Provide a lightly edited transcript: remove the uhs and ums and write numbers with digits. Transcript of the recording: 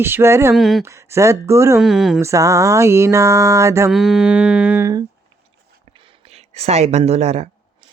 ఈశ్వరం సద్గురుం సాయినాథం. Sai బంధువులారా,